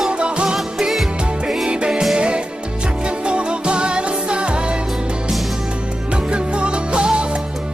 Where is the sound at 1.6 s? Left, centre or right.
Right.